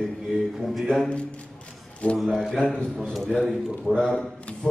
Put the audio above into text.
Que cumplirán con la gran responsabilidad de incorporar y